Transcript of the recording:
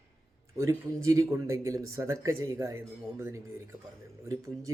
ഒരു പുഞ്ചിരി കൊണ്ടെങ്കിലും സദക്ക ചെയ്യുക എന്ന് മുഹമ്മദ് നബി ഒരിക്കൽ പറഞ്ഞിട്ടുണ്ട്. ഒരു പുഞ്ചിരി.